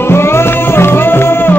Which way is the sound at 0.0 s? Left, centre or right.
Left.